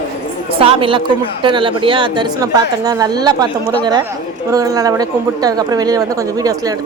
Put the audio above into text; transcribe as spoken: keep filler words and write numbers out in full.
சாமியெல்லாம் கும்பிட்டு நல்லபடியாக தரிசனம் பார்த்தேங்க. நல்லா பார்த்தேன் முருகரை. முருகரை நல்லபடியாக கும்பிட்டு அதுக்கப்புறம் வெளியில் வந்து கொஞ்சம் வீடியோஸ்லாம் எடுத்து.